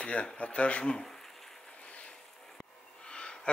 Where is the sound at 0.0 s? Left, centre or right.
Left.